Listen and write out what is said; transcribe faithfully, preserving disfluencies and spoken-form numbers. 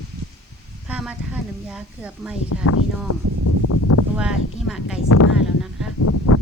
พามาทาน้ำยาเคลือบไม้ค่ะพี่น้อง เพราะว่าหิมะใกล้สิมาแล้วนะคะ